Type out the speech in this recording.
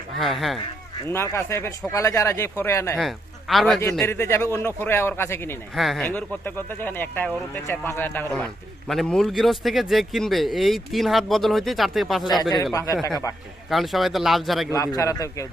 হ্যাঁ হ্যাঁ উনার কাছে ফের সকালে যারা যে ফরে নেয়, আরো একজন নেয়। দেরিতে যাবে অন্য ফরে ওর কাছে কিনে নেয়। হ্যাঁ, হ্যাঁ। এঙ্গুর করতে করতে যেখানে একটা গরুতে 4-5 হাজার টাকা করে বাড়তি। মানে মূল গৃহস্থ থেকে যে কিনবে এই তিন হাত বদল হইতে 4 থেকে 5 হাজার বেড়ে গেল। 5 হাজার টাকা বাড়তি। কারণ সবাই তো লাভ ছাড়া কেউ দিবে না। লাভ ছাড়া তো কেউ।